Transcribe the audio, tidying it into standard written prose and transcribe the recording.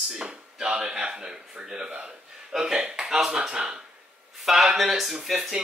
C, dotted half note, forget about it. Okay, how's my time? 5 minutes and 15.